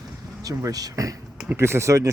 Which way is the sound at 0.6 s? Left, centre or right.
Right.